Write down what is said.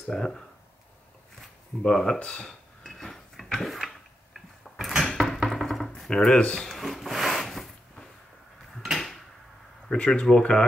That. But there it is. Richards Willcox.